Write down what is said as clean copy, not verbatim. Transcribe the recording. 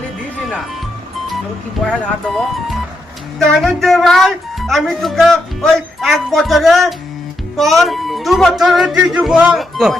দিয়েছি না, তোকে কি পয়সা ধার দেবো? তাহলে দে ভাই, আমি তোকে ওই এক বছরে পর 2 বছরে দিয়ে দেবো।